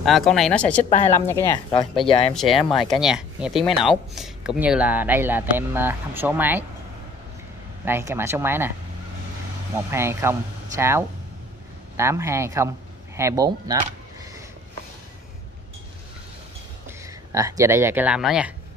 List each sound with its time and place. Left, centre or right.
0.0 s speech: centre
2.3 s speech: centre
7.8 s speech: centre
9.8 s speech: centre
16.8 s speech: centre